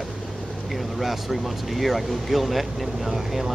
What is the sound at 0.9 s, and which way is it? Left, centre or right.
Speech, centre.